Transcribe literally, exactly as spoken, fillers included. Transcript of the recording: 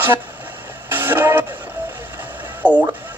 Old.